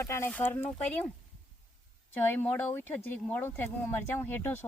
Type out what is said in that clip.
અટાણે ઘરનું કર્યું. જય મોડો ઉઠ્યો, જરીક મોડું થઈ ગયું. અમારે જાઉં હેઠો.